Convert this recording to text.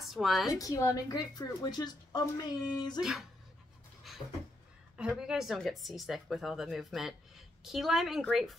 Last one. The key lime and grapefruit, which is amazing. I hope you guys don't get seasick with all the movement. Key lime and grapefruit.